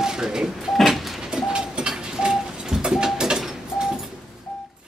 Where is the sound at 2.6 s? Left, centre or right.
Centre.